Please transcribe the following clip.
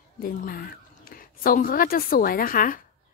ดึงมา ทรงเขาก็จะสวยนะคะ